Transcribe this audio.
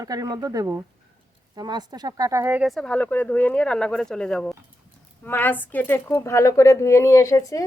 তরকারির মধ্যে দেবো। তা মাছটা সব কাটা হয়ে গেছে, ভালো করে ধুয়ে নিয়ে রান্না করে চলে যাব। মাছ কেটে খুব ভালো করে ধুয়ে নিয়ে এসেছি।